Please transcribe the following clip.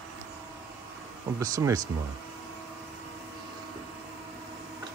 Und bis zum nächsten Mal.